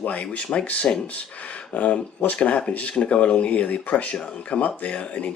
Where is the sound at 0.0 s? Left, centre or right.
Left.